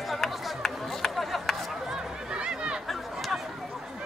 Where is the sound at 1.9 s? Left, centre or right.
Right.